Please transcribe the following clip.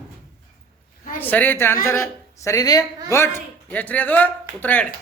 ಸರಿ ಐತ್ರಿ ಆನ್ಸರ್? ಸರಿ ರೀ, ಗುಡ್. ಎಷ್ಟು ರೀ ಅದು? ಉತ್ತರ ಹೇಳಿ.